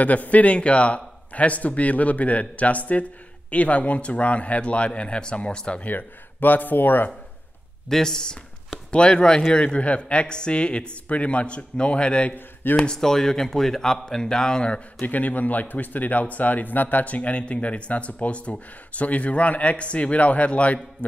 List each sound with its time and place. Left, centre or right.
0.0 s speech: left; by 5.8 s centre
5.9 s speech: left
7.9 s speech: centre
8.9 s speech: left
15.0 s speech: left